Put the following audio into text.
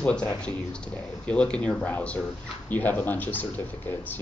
What's actually used today. If you look in your browser, you have a bunch of certificates.